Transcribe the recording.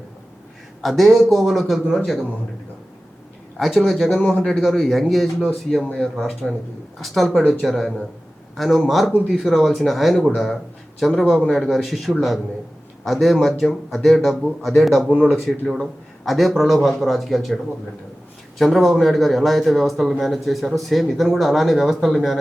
అదే కోవలోకి వెళ్తున్నారు జగన్మోహన్ రెడ్డి గారు. యాక్చువల్గా జగన్మోహన్ రెడ్డి గారు యంగ్ ఏజ్లో సీఎం అయ్యారు, రాష్ట్రానికి కష్టాలు పడి వచ్చారు. ఆయన మార్పులు తీసుకురావాల్సిన ఆయన కూడా చంద్రబాబు నాయుడు గారి శిష్యుడిలాగానే అదే మద్యం, అదే డబ్బు, అదే డబ్బున్నోళ్ళకి సీట్లు ఇవ్వడం, అదే ప్రలోభాలతో రాజకీయాలు చేయడం మొదలెట్టారు. చంద్రబాబు నాయుడు గారు ఎలా అయితే వ్యవస్థలను మేనేజ్ చేశారో సేమ్ ఇతను కూడా అలానే వ్యవస్థలను మేనేజ్.